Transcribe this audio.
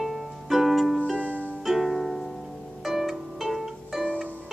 (no speech)